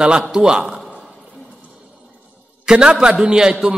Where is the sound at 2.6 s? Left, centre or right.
Centre.